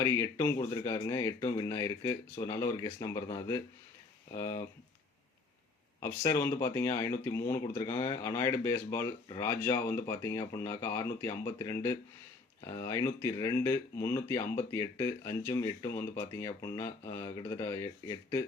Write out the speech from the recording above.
மாதிரி 8ம் கொடுத்துருக்காருங்க. 8ம் வின் ஆயிருக்கு. ஸோ நல்ல ஒரு கெஸ் நம்பர் தான் அது. அப்சர் வந்து பார்த்தீங்க 503 கொடுத்துருக்காங்க. அனாய்டு பேஸ்பால் ராஜா வந்து பார்த்தீங்க அப்படின்னாக்கா 652, 502, 358, 5ம் 8ம் வந்து பார்த்தீங்க அப்படின்னா கிட்டத்தட்ட 8.